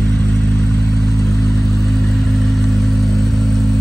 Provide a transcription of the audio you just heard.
(no speech)